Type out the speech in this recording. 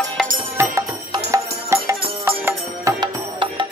(no speech)